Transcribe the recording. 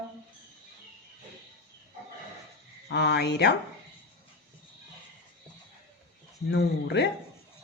1000, 100.